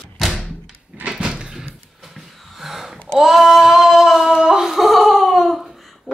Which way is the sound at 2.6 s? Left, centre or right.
Centre.